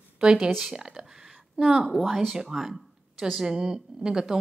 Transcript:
堆叠起来的。那我很喜欢，就是那个东。